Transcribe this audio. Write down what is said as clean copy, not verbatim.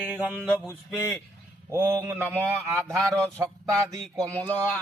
গন্ধ পুষ্পে ওং নম আধার সপ্তাদি কমল।